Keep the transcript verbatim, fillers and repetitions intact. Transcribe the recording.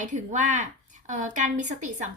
ถึงว่าการมีสติสัม